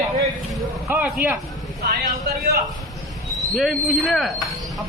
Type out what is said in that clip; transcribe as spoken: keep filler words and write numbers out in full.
હા, ક્યાં બે પૂછી લે.